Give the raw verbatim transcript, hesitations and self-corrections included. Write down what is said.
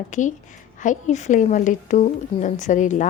ಹಾಕಿ high ಫ್ಲೇಮಲ್ಲಿಟ್ಟು ಇನ್ನೊಂದು ಸರಿ.